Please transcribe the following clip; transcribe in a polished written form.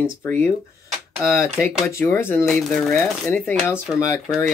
For you. Take what's yours and leave the rest. Anything else for my Aquarius?